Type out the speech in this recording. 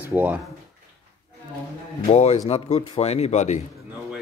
War. War is not good for anybody. No way.